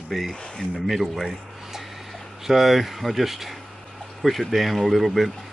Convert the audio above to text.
Be in the middle there. So I just push it down a little bit.